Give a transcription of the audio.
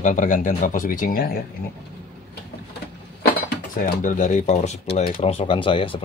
Pergantian trafo switchingnya ya, ini saya ambil dari power supply kerongsokan saya.